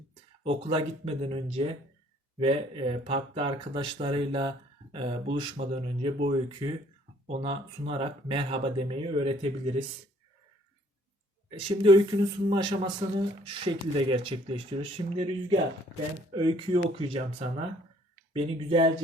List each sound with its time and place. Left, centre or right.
0.4 s speech: right
11.5 s speech: centre
18.3 s speech: centre